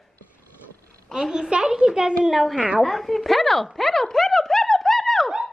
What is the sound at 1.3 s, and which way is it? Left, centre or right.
A child's voice, centre.